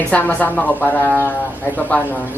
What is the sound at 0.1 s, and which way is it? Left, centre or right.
Speech, left.